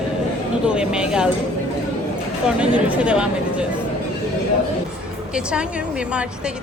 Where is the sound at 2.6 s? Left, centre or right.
Centre.